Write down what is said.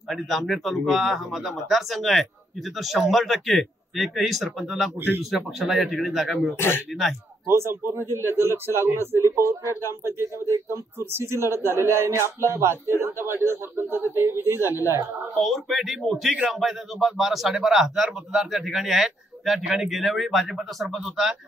आणि जामनेर तालुका हा माझा मतदारसंघ आहे, तिथे तर 100% एकही सरपंचाला कुठे दुसऱ्या पक्षाला या ठिकाणी जागा मिळवता आलेली नाही. हो, संपूर्ण जिल्ह्याचं लक्ष लागून असलेली पौरपेठ ग्रामपंचायतीमध्ये एकदम चुरशीची लढत झालेली आहे आणि आपला भारतीय जनता पार्टीचा सरपंच तिथे विजयी झालेला आहे. पौरपेठ ही मोठी ग्रामपंचायत, जवळपास 12,000-12,500 मतदार त्या ठिकाणी आहेत. त्या ठिकाणी गेल्या वेळी भाजपचा सरपंच होता.